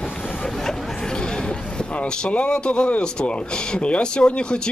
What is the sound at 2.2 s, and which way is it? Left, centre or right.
Speech, left.